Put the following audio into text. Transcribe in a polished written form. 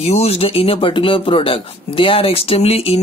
Used in a particular product. They are extremely.